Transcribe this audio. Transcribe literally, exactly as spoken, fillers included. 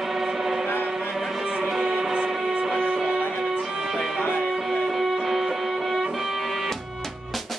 Um, I heard the C D. The C D is wonderful. I haven't seen them play live, but.